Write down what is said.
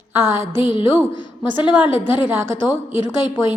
ఆ అద్దె ఇల్లు ముసలివాళ్ళిద్దరి రాకతో ఇరుకైపోయింది.